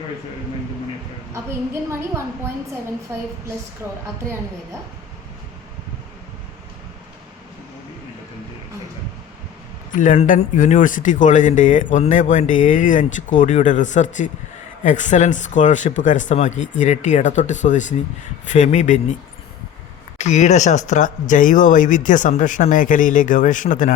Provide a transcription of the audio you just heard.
പൈസ വരുന്ന Indian money എത്ര? അപ്പോൾ Indian money 1.75 plus crore അത്രയാണ് വരിക. കോടി 85 ലക്ഷം അല്ലേ? ലണ്ടൻ യൂണിവേഴ്സിറ്റി കോളേജിന്റെ 1.75 കോടിയുടെ research excellence scholarship കരസ്ഥമാക്കി ഇരിട്ടി എടത്തൊട്ടി സ്വദേശിനി ഫെമി ബെന്നി. കീടശാസ്ത്ര, ജൈവ വൈവിധ്യ സംരക്ഷണ മേഖലയിലെ ഗവേഷണത്തിനാണ്.